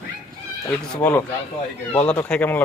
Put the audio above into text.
তাহলে কিছু বলো, বলদা টক খাই কেমন?